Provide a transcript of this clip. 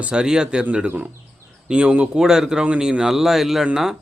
சரியாக தேர்ந்தெடுக்கணும். நீங்கள் உங்கள் கூட இருக்கிறவங்க நீங்கள் நல்லா இல்லைன்னா.